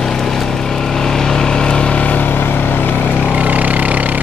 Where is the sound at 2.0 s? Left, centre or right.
Left.